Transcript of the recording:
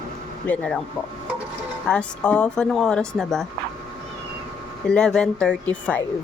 Yan na lang po. As of, anong oras na ba? 11:35.